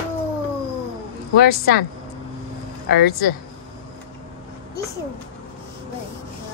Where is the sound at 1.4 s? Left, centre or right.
Left.